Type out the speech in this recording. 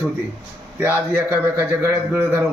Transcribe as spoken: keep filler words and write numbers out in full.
होते ते आज एकामेकाच्या गळ्यात गळ घालून.